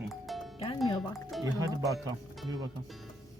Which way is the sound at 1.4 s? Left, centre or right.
Centre.